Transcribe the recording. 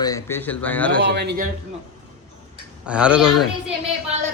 Special તો અહીં હારે છે. હારે તો છે. મેં પાર્લર.